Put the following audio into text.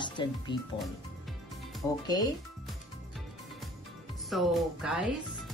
People. Okay? So guys,